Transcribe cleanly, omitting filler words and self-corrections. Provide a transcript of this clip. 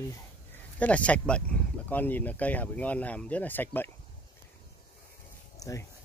Rất là sạch bệnh, bà con nhìn là cây hạt bưởi ngon làm rất là sạch bệnh. Đây.